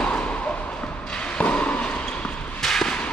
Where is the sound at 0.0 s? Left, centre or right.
Left.